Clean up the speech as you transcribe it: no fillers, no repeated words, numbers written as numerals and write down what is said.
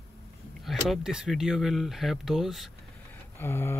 I hope this video will help those.